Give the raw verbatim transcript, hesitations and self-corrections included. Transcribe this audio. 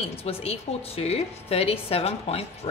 Was equal to thirty-seven point three.